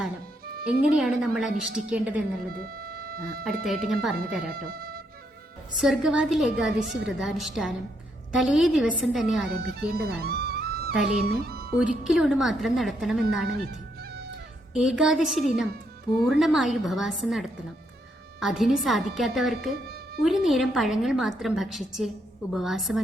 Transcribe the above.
എങ്ങനെയാണ് നമ്മൾ അനുഷ്ഠിക്കേണ്ടത് എന്നുള്ളത് അടുത്തായിട്ട് ഞാൻ പറഞ്ഞു തരാട്ടോ. സ്വർഗവാതിൽ ഏകാദശി വ്രതാനുഷ്ഠാനം തലേ ദിവസം തന്നെ ആരംഭിക്കേണ്ടതാണ്. തലേന്ന് ഒരിക്കലൂണ് മാത്രം നടത്തണമെന്നാണ് വിധി. ഏകാദശി ദിനം പൂർണ്ണമായി ഉപവാസം നടത്തണം. അതിന് സാധിക്കാത്തവർക്ക് ഒരു നേരം പഴങ്ങൾ മാത്രം ഭക്ഷിച്ച് ഉപവാസം.